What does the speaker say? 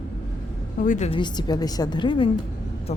Вийде 250 гривень.